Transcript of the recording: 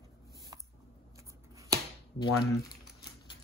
One.